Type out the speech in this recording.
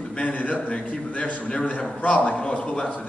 The Band-Aid up there and keep it there so whenever they have a problem, they can always pull back and say,